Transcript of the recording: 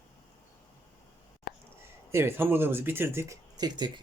Evet, hamurlarımızı bitirdik. Tek tek.